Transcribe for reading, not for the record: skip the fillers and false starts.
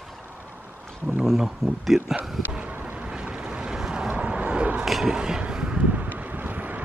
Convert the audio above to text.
នោះមួយទៀត OK។